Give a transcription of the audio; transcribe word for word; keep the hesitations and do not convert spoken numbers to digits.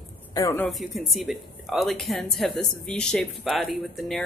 I don't know if you can see, but all the Kens have this V-shaped body with the narrow